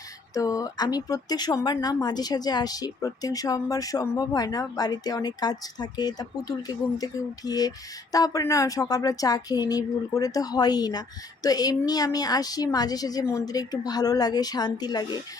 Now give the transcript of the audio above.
তো আমি প্রত্যেক সোমবার না, মাঝে সাঝে আসি। প্রত্যেক সোমবার সম্ভব হয় না, বাড়িতে অনেক কাজ থাকে। তা পুতুলকে ঘুম থেকে উঠিয়ে তারপরে না সকালবেলা চা খেয়ে নিই ভুল করে, তো হয়ই না। তো এমনি আমি আসি মাঝে সাঝে মন্দিরে, একটু ভালো লাগে, শান্তি লাগে।